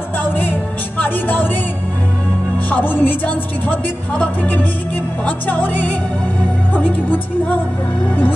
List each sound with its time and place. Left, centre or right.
0.2 s music: left
2.7 s speech: left